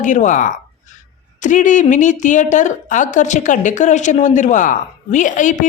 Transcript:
ಆಗಿರುವ 3D mini theatre, ಆಕರ್ಷಕ decoration ಹೊಂದಿರುವ ವಿಐಪಿ.